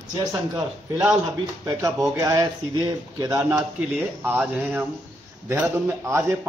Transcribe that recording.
जय शंकर। फिलहाल अभी पैकअप हो गया है, सीधे केदारनाथ के लिए आज हैं हम देहरादून में। आज है।